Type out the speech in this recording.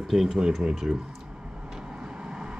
15, 2022.